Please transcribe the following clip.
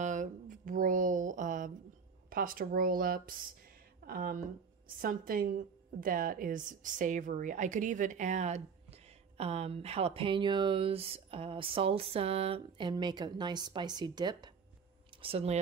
roll, pasta roll-ups, something that is savory. I could even add jalapenos, salsa, and make a nice spicy dip. Suddenly